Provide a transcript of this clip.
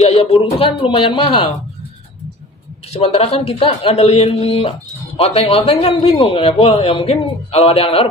Biaya buruh itu kan lumayan mahal. Sementara kan kita ngandelin oteng-oteng kan bingung ya, Pul. Ya mungkin kalau ada yang nawar.